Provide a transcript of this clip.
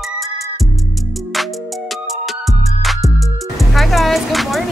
Hi guys, good morning.